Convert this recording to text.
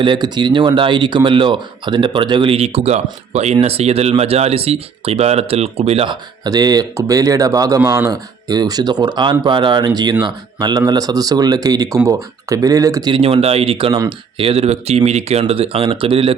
ലേക്ക് തിരിഞ്ഞുകൊണ്ടായിരിക്കുമല്ലോ അതിന്റെ പ്രജകൾ ഇരിക്കുക. വ ഇന്ന സയ്യിദൽ മജാലിസി ഖിബാലത്തുൽ ഖുബില. അതേ ഖുബൈലയുടെ ഭാഗമാണ് വിശുദ്ധ ഖുർആൻ പാരായണം ചെയ്യുന്ന നല്ല നല്ല സദസ്സുകളിലൊക്കെ ഇരിക്കുമ്പോൾ ഖിബിലയിലേക്ക് തിരിഞ്ഞുകൊണ്ടായിരിക്കണം ഏതൊരു വ്യക്തിയും ഇരിക്കേണ്ടത്. അങ്ങനെ ഖിബിലയിലേക്ക്.